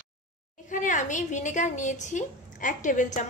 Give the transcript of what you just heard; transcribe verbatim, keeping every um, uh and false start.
এখানে আমি ভিনেগার নিয়েছি এক টেবিল চামচ।